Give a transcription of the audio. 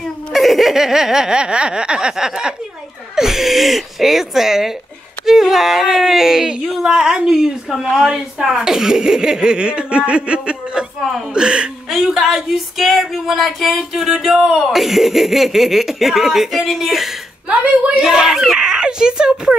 She said, she lied to me. You lied. I knew you was coming all this time. You lied to me over the phone. And you guys, you scared me when I came through the door. I was standing there. Mommy, where you at? She's so pretty.